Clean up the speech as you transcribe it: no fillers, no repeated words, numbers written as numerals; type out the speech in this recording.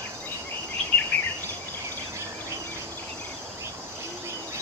(no speech)